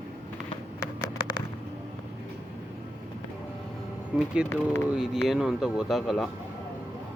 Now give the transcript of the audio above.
ಮಿಕ್ಕಿದ್ದು ಇದೇನು ಅಂತ ಗೊತ್ತಾಗಲ್ಲ.